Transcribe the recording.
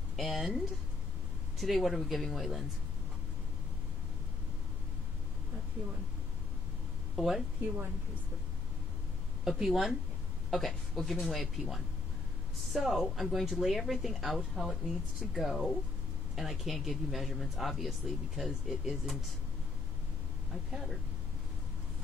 And today, what are we giving away, Linz? A P1. A what? P1 piece of A P1? Yeah. Okay, we're giving away a P1. So I'm going to lay everything out how it needs to go. And I can't give you measurements, obviously, because it isn't my pattern.